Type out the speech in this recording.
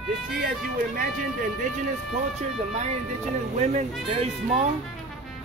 This tree, as you would imagine, the indigenous culture, the Mayan indigenous women, very small.